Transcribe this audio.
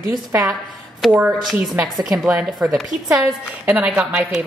Reduced fat 4 cheese Mexican blend for the pizzas. And then I got my favorite.